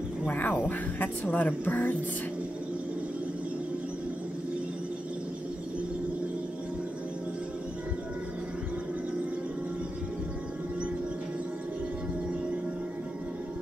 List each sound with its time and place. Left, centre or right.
0.3 s speech: left